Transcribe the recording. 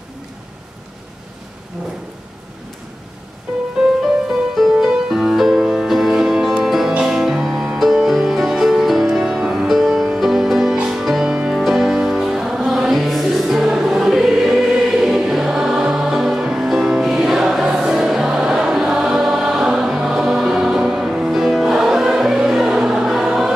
(no speech)